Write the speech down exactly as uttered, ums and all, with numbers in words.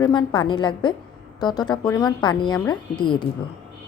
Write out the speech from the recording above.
পরিমাণ পানি লাগবে ততটা পরিমাণ পানি আমরা দিয়ে দিব।